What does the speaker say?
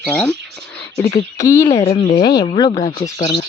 இதுக்கு கீழே இருந்து எவ்வளோ பிரான்ச்சஸ் பாருங்கள்.